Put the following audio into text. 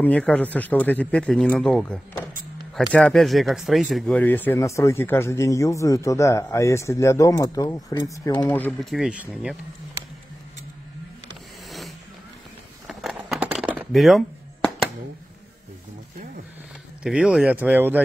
Мне кажется, что вот эти петли ненадолго. Хотя, опять же, я как строитель говорю, если я на стройке каждый день юзаю, то да. А если для дома, то, в принципе, он может быть и вечный, нет? Берем? Ну, ты видела, я твоя удача.